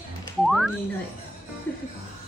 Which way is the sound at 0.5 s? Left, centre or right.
Centre.